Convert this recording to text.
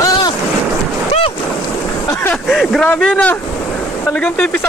Ah! Grabe na! Talagang pipisa.